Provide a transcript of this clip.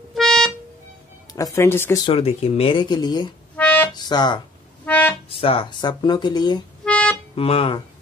अब फ्रेंड्स इसके सुर देखिए, मेरे के लिए सा, सा, सपनों के लिए माँ।